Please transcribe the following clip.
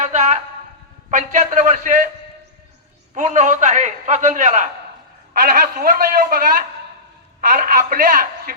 75 वर्षे पूर्ण होत आहे स्वातंत्र्याला आणि हा सुवर्णयोग बघा आणि आपल्या.